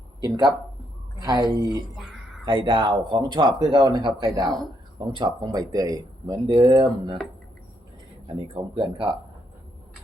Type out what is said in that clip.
กินกับไข่ดาวของชอบคือเขานะครับ ไข่ดาวของชอบของใบเตยเหมือนเดิมนะ อันนี้ของเพื่อนเขา